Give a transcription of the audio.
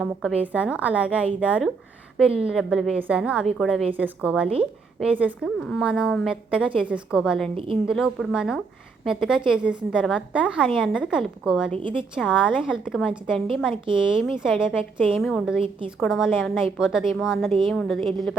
ముక్క వేసాను. అలాగే 5-6 వెల్లుల్లి రెబ్బలు వేసాను, అవి కూడా వేసేసుకోవాలి. వేసేసుకుని మనం మెత్తగా చేసేసుకోవాలండి. ఇందులో ఇప్పుడు మనం మెత్తగా చేసేసిన తర్వాత హనీ అన్నది కలుపుకోవాలి. ఇది చాలా హెల్త్కి మంచిదండి. మనకి ఏమీ సైడ్ ఎఫెక్ట్స్ ఏమీ ఉండదు. ఇది తీసుకోవడం వల్ల ఏమన్నా అయిపోతుందేమో అన్నది ఏమి ఉండదు. ఎల్లుల్లిపాయ.